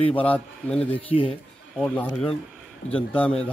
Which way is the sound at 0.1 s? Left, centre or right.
Centre.